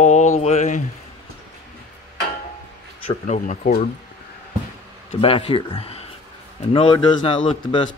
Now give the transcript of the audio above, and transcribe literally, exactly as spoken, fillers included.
All the way, tripping over my cord, to back here. I know it does not look the best.